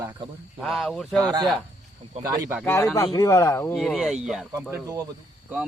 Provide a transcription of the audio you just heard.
ખબર? હા, ઓરસ્યા ઓરસ્યા. કાળી ભાગડી. કાળી પાઘડી વાળા. એ રે યાર. કમ્પ્લીટ જોવો બધું.